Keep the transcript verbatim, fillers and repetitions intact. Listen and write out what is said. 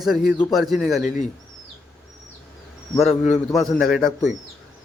Sir, ही दुपारची निघालेली. बरं, व्हिडिओ मी तुम्हाला संध्याकाळी टाकतोय.